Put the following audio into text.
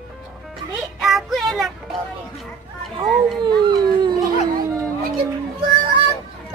Di aku enak. Oh.